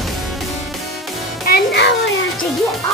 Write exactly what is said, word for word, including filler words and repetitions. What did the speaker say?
And now I have to get